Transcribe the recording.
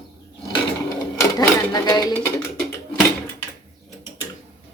ઢાંકણ લગાવી લઈશું.